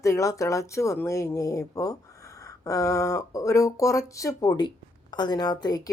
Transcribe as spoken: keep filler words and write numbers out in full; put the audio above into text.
തിള തിളച്ച് വന്നു കഴിഞ്ഞ് കഴിഞ്ഞപ്പോൾ ഒരു കുറച്ച് പൊടി അതിനകത്തേക്ക്.